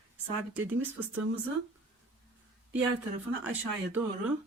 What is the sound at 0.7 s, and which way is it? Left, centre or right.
Speech, centre.